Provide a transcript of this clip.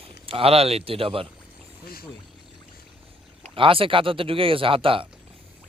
আড়ালে তো এটা আবার আছে, কাতাতে ঢুকে গেছে হাতা।